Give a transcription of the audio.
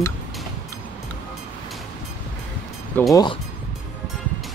Geruch.